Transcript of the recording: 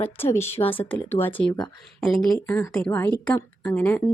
ഉറച്ച വിശ്വാസത്തിൽ ദുആ ചെയ്യുക. അല്ലെങ്കിൽ തരുമായിരിക്കാം അങ്ങനെ.